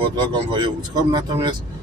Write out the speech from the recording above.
Drogą wojewódzką, natomiast